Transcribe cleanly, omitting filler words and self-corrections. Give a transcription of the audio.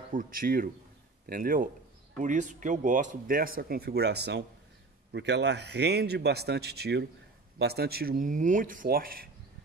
Por tiro, entendeu? Por isso que eu gosto dessa configuração, porque ela rende bastante tiro muito forte.